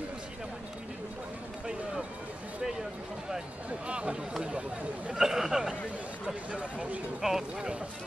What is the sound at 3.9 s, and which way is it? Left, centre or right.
Chatter, right.